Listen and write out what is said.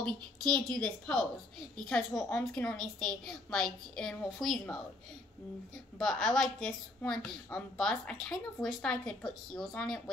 Can't do this pose because her arms can only stay like in her freeze mode. But I like this one, bust. I kind of wish that I could put heels on it.